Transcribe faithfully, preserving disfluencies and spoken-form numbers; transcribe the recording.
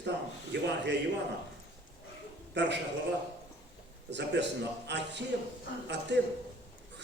Там Євангелія Івана, перша глава, записано: а тим, а тим,